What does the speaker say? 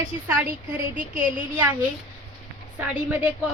अशी साडी खरेदी केलेली आहे. साडीमध्ये.